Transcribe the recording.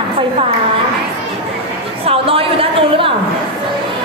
ไฟฟ้า สาวน้อยอยู่ด้านนู้นหรือเปล่า?